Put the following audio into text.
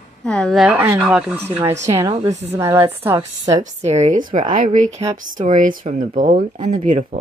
Hello and welcome to my channel. This is my Let's Talk Soap series where I recap stories from The Bold and the Beautiful.